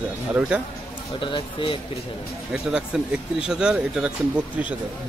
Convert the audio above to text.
আর ওইটা? ওটা রাখছে 31,000। এটা রাখছেন 31,000, এটা রাখছেন 32,000।